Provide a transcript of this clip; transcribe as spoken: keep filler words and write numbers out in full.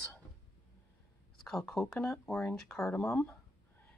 It's called Coconut Orange Cardamom.